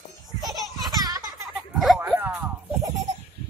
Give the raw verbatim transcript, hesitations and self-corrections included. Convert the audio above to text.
好玩啊！